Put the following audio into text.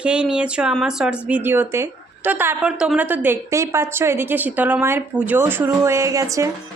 দেখেই নিয়েছো আমার শর্টস ভিডিওতে। তো তারপর তোমরা তো দেখতেই পাচ্ছ এদিকে শীতলা মায়ের পুজোও শুরু হয়ে গেছে।